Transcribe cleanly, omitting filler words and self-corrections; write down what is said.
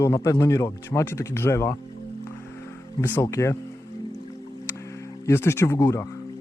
Na pewno nie robić. Macie takie drzewa wysokie. Jesteście w górach.